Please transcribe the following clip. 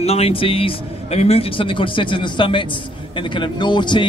90s. Then we moved into something called Citizen Summits in the kind of noughties.